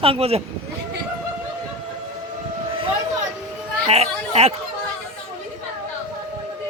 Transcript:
শাঁখ বাজা। এক।